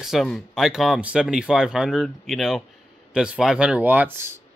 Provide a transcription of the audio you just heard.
Some ICOM 7500, you know, does 500 watts.